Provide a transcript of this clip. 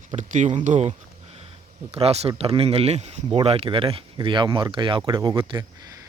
ಪ್ರತಿಯೊಂದು cross ಟರ್ನಿಂಗಲ್ಲಿ board ಹಾಕಿದ್ದಾರೆ, ಇದು ಯಾವ ಮಾರ್ಗ ಯಾವ ಕಡೆ ಹೋಗುತ್ತೆ.